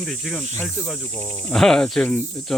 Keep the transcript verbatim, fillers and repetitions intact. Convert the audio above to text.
근데 지금 살쪄가지고. 아, 지금 좀.